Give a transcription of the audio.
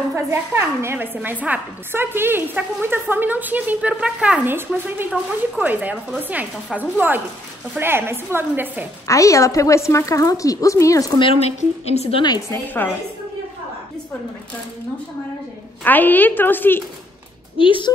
Vamos fazer a carne, né? Vai ser mais rápido. Só que a gente tá com muita fome e não tinha tempero pra carne. A gente começou a inventar um monte de coisa. Aí ela falou assim, ah, então faz um vlog. Eu falei, é, mas se o vlog não der certo. Aí ela pegou esse macarrão aqui. Os meninos comeram Mac McDonald's, né? Que fala. É isso que eu queria falar. Eles foram no McDonald's e não chamaram a gente. Aí trouxe isso.